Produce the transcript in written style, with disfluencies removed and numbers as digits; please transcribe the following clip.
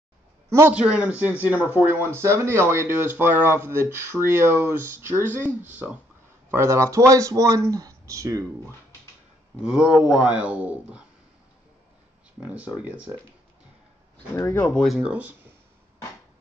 Multi-random CNC number 4170. All we can do is fire off the Trios jersey. So fire that off twice. 1, 2. The Wild. Minnesota gets it. So there we go, boys and girls.